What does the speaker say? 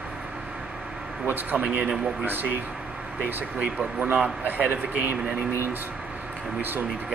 What's coming in and what we see, basically, but we're not ahead of the game in any means, and we still need to get.